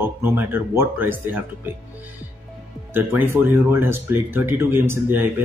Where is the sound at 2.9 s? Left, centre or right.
Centre.